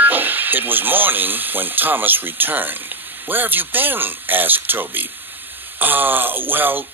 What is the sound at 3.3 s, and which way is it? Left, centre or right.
Speech, right.